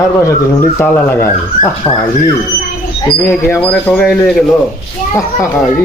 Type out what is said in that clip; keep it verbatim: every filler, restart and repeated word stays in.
আর বাসাতে শুনি তালা লাগায়। আহা রে, তুমি কে আমারে ঠগাই লয়ে গেল। আহা রে।